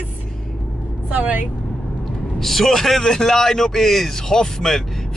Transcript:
Sorry. So the lineup is Hoffman,